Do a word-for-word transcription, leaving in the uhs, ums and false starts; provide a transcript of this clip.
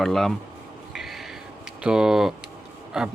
পারলাম। তো।